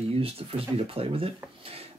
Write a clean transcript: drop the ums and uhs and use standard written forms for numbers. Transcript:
Use the Frisbee to play with it.